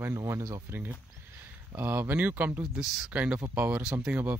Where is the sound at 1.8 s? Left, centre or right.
Right.